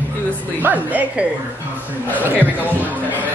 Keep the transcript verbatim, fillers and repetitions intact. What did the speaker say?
He was asleep. My neck hurt. Okay, we go one more time.